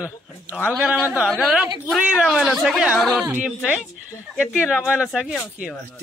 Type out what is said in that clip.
हल्का रमाइलो त हल्का र पुरै रमाइलो छ कि हाम्रो टिम चाहिँ यति रमाइलो छ कि अब के भन्नु।